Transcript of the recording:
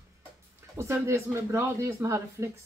Och sen det som är bra, det är såna här reflex.